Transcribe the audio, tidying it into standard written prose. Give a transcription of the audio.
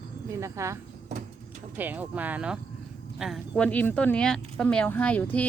นี่นะคะ เขาแผงออกมาเนาะ กวนอิมต้นนี้ป้าแมวให้อยู่ที่